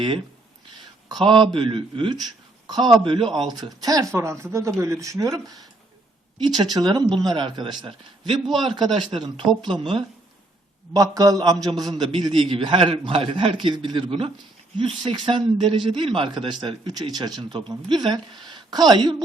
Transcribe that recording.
K bölü 3, K bölü 6. Ters orantıda da böyle düşünüyorum. İç açılarım bunlar arkadaşlar. Ve bu arkadaşların toplamı bakkal amcamızın da bildiği gibi her mahallede herkes bilir bunu. 180 derece değil mi arkadaşlar? 3 iç açının toplamı. Güzel. K'yı